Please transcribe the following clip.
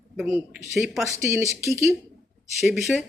এবং সেই পাঁচটি জিনিস কী কী সেই বিষয়ে।